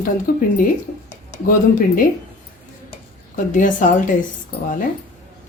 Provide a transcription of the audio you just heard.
అందుకు పిండి, గోధుమ పిండి, కొద్దిగా సాల్ట్ వేసుకోవాలి.